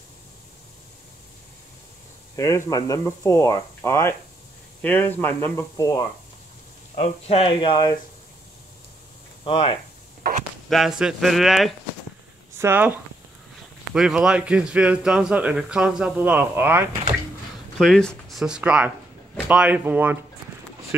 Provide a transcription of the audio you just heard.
Here's my number 4, alright? Here's my number 4. Okay, guys. Alright. That's it for today. So, leave a like, give this video a thumbs up, and a comment down below, alright? Please subscribe. Bye, everyone.